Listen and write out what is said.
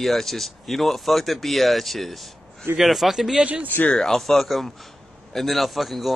Biatches. You know what? Fuck the biatches. You're gonna fuck the biatches? Sure, I'll fuck them, and then I'll fucking go.